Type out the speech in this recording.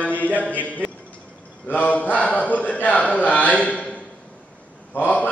ณียกิจ เราข้าพระพุทธเจ้าทั้งหลาย ขอพระ